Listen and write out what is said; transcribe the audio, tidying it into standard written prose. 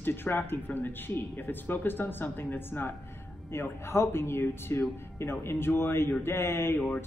Detracting from the qi. If it's focused on something that's not, helping you to, enjoy your day or